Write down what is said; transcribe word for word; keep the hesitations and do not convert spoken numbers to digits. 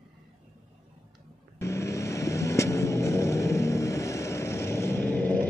(no speech)